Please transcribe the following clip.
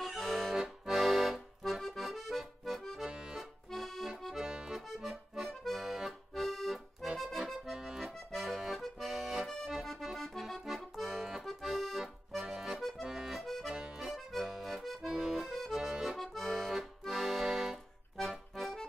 (no speech)